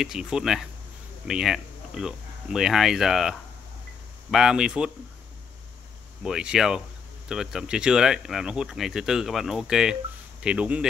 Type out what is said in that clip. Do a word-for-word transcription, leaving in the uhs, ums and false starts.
Chỉnh phút này, mình hẹn ví dụ mười hai giờ ba mươi phút buổi chiều, tức là tầm trưa trưa đấy, là nó hút ngày thứ tư, các bạn ok. Thì đúng.